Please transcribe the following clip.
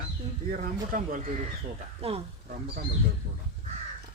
ഈ റംബുട്ടാൻ പോലത്തെ ഒരു ഫ്രൂട്ടാണ്. റംബുട്ടാൻ പോലത്തെ ഒരു ഫ്രൂട്ടാണ്.